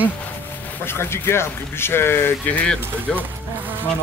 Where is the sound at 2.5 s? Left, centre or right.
Centre.